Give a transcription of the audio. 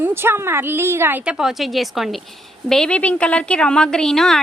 కొంచెం అర్లీగా అయితే పర్చేజ్ చేసుకోండి. బేబీ పింక్ కలర్కి రమా గ్రీన్.